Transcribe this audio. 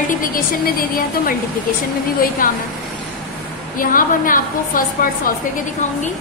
Multiplication में दे दिया है तो मल्टीप्लिकेशन में भी वही काम है। यहाँ पर मैं आपको first part solve करके दिखाऊंगी।